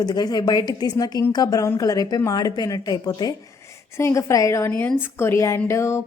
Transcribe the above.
Guys. అవి బయటికి తీసినాక ఇంకా బ్రౌన్ కలర్ అయిపోయి మాడిపోయినట్టు అయిపోతాయి. సో ఇంకా fried onions, coriander,